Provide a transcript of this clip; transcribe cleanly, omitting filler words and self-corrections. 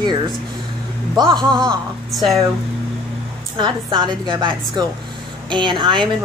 Years. Bah ha ha. So I decided to go back to school, and I am